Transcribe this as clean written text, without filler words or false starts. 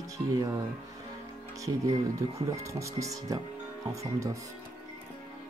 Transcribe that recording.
Qui est de couleur translucide, en forme d'œuf.